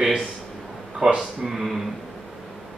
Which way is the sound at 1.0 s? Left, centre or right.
Right.